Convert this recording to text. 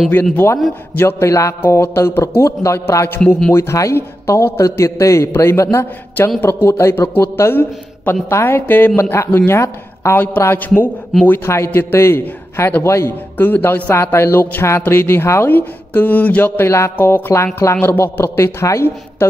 វៀនវ័នយកកីឡាករទៅប្រកួតដោយប្រើឈ្មោះមួយថៃតទៅទៀតទេប្រិយមិត្តណា។ ចឹងប្រកួតអីប្រកួតទៅ ប៉ុន្តែគេមិនអនុញ្ញាតឲ្យប្រើឈ្មោះមួយថៃទៀតទេ។ ហេតុអ្វី? គឺដោយសារតែលោកឆាត្រីនេះហើយ គឺយកកីឡាករខ្លាំងខ្លាំងរបស់ប្រទេសថៃទៅ